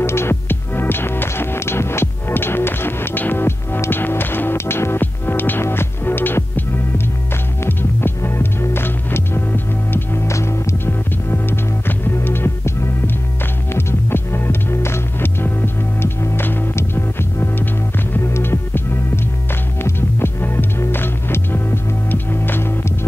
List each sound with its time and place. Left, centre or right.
0.0 s music: left
10.2 s music: left
10.9 s music: left